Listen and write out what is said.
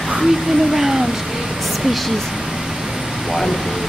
Creeping around species. Wild.